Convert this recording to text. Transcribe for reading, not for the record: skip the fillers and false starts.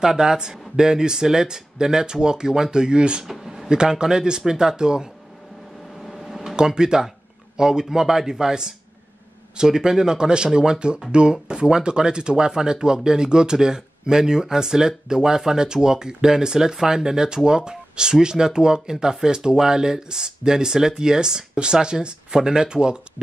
After that, then you select the network you want to use. You can connect this printer to computer or with mobile device. So depending on connection you want to do, if you want to connect it to Wi-Fi network, then you go to the menu and select the Wi-Fi network. Then you select find the network, switch network interface to wireless, then you select yes, searching for the network.